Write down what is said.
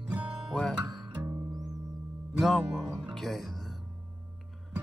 Way. No, okay then.